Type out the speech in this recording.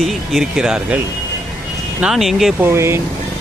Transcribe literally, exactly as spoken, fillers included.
இருக்கிறார்கள். நான் எங்கே போவேன்?